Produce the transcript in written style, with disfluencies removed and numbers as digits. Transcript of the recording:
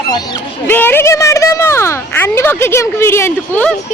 వేరే గేమ్ ఆడదాము. అన్ని ఒకే గేమ్ కి వీడియో ఎందుకు?